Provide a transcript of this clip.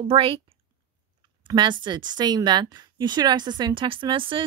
Break message saying that you should access in text message.